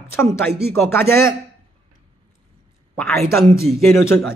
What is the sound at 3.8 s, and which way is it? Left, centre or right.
Speech, centre.